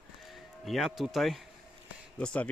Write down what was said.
Ja tutaj zostawiłem.